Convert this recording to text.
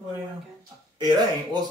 Well, it ain't. Well,